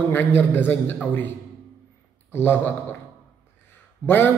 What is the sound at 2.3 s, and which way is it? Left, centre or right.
Speech, left.